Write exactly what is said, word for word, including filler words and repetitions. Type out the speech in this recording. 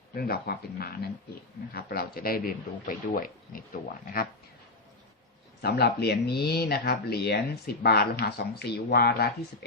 เรื่องราวความเป็นมานั่นเองนะครับ เราจะได้เรียนรู้ไปด้วยในตัวนะครับ สำหรับเหรียญนี้นะครับ เหรียญสิบ บาทโลหะสองสีวาระที่